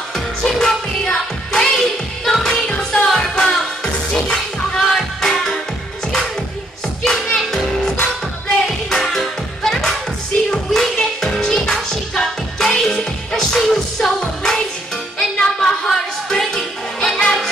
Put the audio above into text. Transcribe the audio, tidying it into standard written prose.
She woke me up daily, don't need no Starbucks. She made my heart pound. She got me screaming, on the playground. But I don't see the weekend. She knows she got me gazing, 'cause she was so amazing. And now my heart is breaking, and I.